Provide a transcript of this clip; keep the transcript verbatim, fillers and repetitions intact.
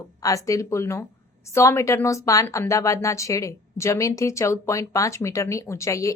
આ સ્ટીલ પુલનો સો મીટરનો સ્પાન અમદાવાદના છેડે જમીનથી ચૌદ પોઈન્ટ પાંચ મીટરની ઊંચાઈએ.